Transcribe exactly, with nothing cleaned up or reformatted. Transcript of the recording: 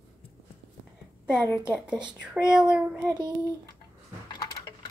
Better get this trailer ready.